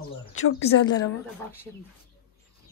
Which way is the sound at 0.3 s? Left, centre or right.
Left.